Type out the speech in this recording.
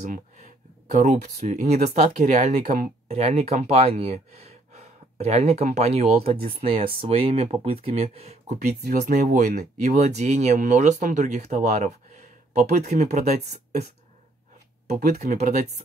Коррупцию и недостатки реальной компании Уолта Диснея своими попытками купить «Звездные войны» и владением множеством других товаров, попытками продать.